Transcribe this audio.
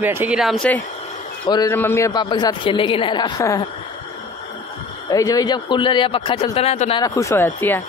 बैठेगी आराम से और इधर मम्मी और पापा के साथ खेलेगी नायरा। जब कूलर या पंखा चलता ना तो नायरा खुश हो जाती है।